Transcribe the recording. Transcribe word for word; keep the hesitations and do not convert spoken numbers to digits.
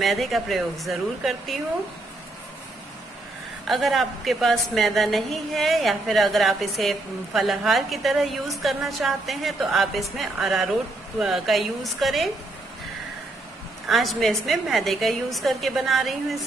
मैदे का प्रयोग ज़रूर करती हूँ। अगर आपके पास मैदा नहीं है या फिर अगर आप इसे फलाहार की तरह यूज़ करना चाहते हैं तो आप इसमें अरारोट का यूज़ करें। आज मैं इसमें मैदे का यूज़ करके बना रही हूँ।